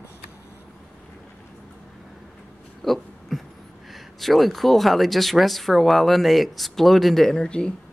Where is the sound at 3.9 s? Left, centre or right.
Centre.